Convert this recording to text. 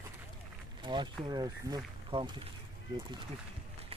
Ağaçlar arasında kamp ve piknik.